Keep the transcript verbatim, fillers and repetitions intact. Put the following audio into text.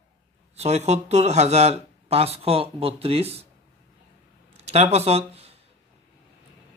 ছয়সত্তৰ হাজাৰ পাঁচশ বত্ৰিছ। তাৰপাছত।